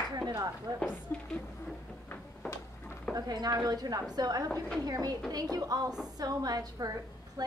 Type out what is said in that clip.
Turn it off. Whoops. Okay, now I really turned off. So I hope you can hear me. Thank you all so much for